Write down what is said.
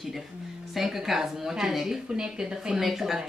Ci def cinq cases moo ci nekk. Fu nekk dafay fu nekk ak.